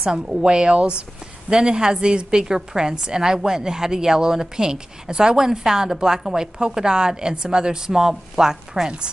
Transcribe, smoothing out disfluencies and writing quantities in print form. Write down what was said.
Some whales. Then it has these bigger prints, and I went and had a yellow and a pink. And so I went and found a black and white polka dot and some other small black prints.